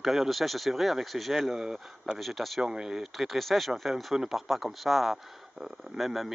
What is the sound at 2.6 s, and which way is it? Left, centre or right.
Speech, centre.